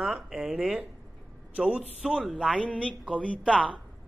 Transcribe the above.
એણે 1400 લાઈનની કવિતા.